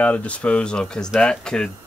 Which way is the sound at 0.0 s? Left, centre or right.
Left.